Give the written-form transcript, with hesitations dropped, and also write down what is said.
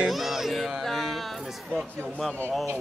You know what I mean? And it's fuck your mother all.